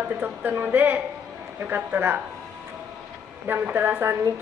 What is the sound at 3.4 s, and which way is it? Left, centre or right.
Speech, right.